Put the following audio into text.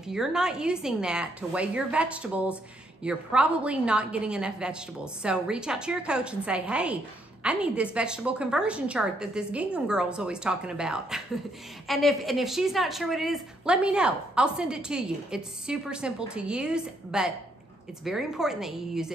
If you're not using that to weigh your vegetables, you're probably not getting enough vegetables. So reach out to your coach and say, hey, I need this vegetable conversion chart that this gingham girl is always talking about. And if she's not sure what it is, let me know. I'll send it to you. It's super simple to use, but it's very important that you use it.